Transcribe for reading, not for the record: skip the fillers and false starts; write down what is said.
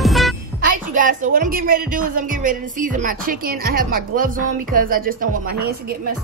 All right, you guys, so what I'm getting ready to do is I'm getting ready to season my chicken. I have my gloves on because I just don't want my hands to get messed